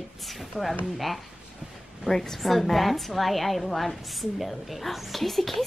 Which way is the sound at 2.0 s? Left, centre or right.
Centre.